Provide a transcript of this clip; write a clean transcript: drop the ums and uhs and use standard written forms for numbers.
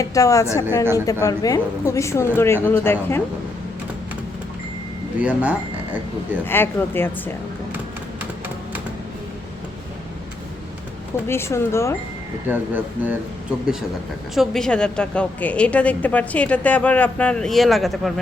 এটাও আছে, আপনারা নিতে পারবেন। খুবই সুন্দর এগুলো দেখেন। 2 আনা 1 রতি আছে। 1 রতি আছে, ওকে। খুবই সুন্দর। এটা আসবে আপনার 24,000 টাকা। 24,000 টাকা, ওকে। এটা দেখতে পাচ্ছি, এটাতে আবার আপনার ইয়ে লাগাতে পারবেন।